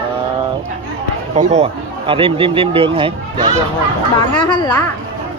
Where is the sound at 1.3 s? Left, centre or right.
Right.